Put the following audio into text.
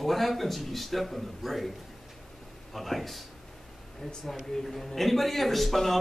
What happens if you step on the brake on ice? It's not good. Anybody ever spun out?